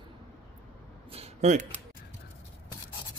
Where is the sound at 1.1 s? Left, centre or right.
Right.